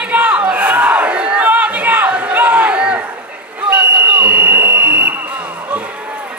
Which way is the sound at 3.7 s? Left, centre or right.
Right.